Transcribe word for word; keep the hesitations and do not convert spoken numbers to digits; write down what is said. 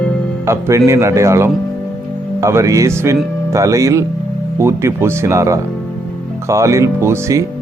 அப்பெண்ணின் அடையாளம், அவர் இயேசுவின் தலையில் ஊற்றி பூசினாரா, காலில் பூசி?